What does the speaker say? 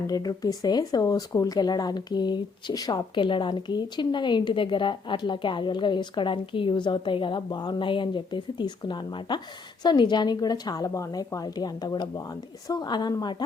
100 రూపీసే. సో స్కూల్కి వెళ్ళడానికి, షాప్కి వెళ్ళడానికి, చిన్నగా ఇంటి దగ్గర అట్లా క్యాజువల్గా వేసుకోవడానికి యూజ్ అవుతాయి కదా, బాగున్నాయి అని చెప్పేసి తీసుకున్నాను అనమాట. సో నిజానికి కూడా చాలా బాగున్నాయి, క్వాలిటీ అంతా కూడా బాగుంది. సో అదనమాట.